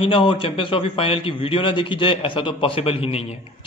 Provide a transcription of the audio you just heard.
महीना हो और champions trophy final की वीडियो ना देखी जाए, ऐसा तो पॉसिबल ही नहीं है।